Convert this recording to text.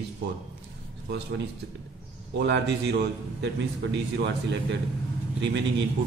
Is 4. First one is all are the 0, that means D0 are selected. Remaining input.